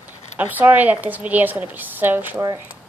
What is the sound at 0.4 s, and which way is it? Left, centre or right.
A woman's voice, right.